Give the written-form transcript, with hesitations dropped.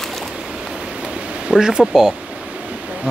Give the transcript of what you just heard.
Where's your football?